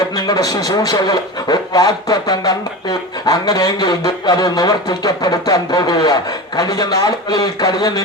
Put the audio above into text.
നിങ്ങളുടെ ശുശ്രൂഷകൾ ഒരു വാഗ്ദത്തം കണ്ടെത്തി. അങ്ങനെയെങ്കിൽ ദൈവം അത് നിവർത്തിക്കപ്പെടുത്താൻ പോകുക. കഴിഞ്ഞ നാളുകളിൽ കഴിഞ്ഞ.